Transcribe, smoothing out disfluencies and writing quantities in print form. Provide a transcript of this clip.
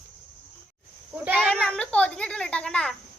കൂട്ടുകാരെ, നമ്മൾ പൊതിഞ്ഞിട്ടുണ്ട് കേട്ടോ, കണ്ടാ.